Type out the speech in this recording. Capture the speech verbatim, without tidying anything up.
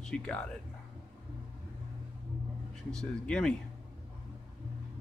She got it. She says, gimme.